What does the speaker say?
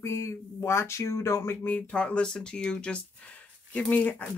Me watch you. Don't make me talk, listen to you. Just give me